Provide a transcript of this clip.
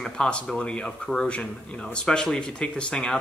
The possibility of corrosion, you know, especially if you take this thing out.